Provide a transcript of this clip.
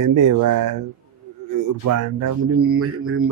Ndeba u Rwanda muri.